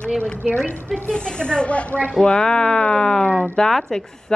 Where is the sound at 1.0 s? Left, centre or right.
Left.